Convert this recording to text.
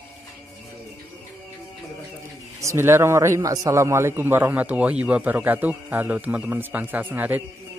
Bismillahirrahmanirrahim. Assalamualaikum warahmatullahi wabarakatuh. Halo teman-teman sebangsa Sengarit.